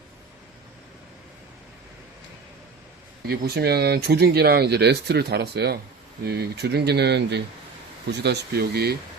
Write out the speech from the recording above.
여기 보시면 조준기랑 이제 rest를 달았어요. 이 조준기는 이제 보시다시피 여기